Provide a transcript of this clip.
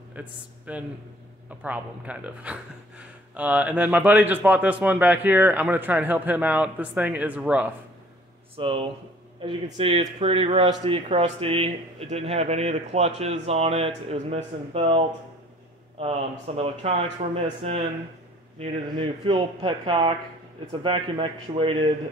It's been a problem, kind of. And then my buddy just bought this one back here. I'm gonna try and help him out. This thing is rough. So as you can see, it's pretty rusty, crusty. It didn't have any of the clutches on it. It was missing belt. Some electronics were missing. Needed a new fuel petcock. It's a vacuum actuated.